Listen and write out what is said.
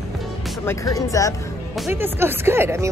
Put my curtains up. Hopefully this goes good.